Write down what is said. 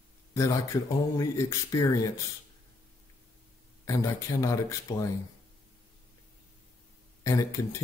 that I could only experience and I cannot explain. And it continues.